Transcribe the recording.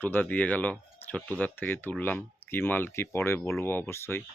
ছোট্টুদা দিয়ে গেল, ছোট্টুদার থেকে তুললাম। কি মাল কি পরে বলবো অবশ্যই।